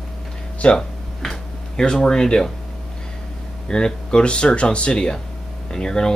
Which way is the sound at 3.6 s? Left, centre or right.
Centre.